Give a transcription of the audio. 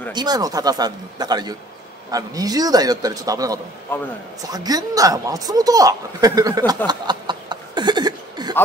今のタカさんだから言う、20代だったらちょっと危なかったの。危ない。下げんなよ松本は。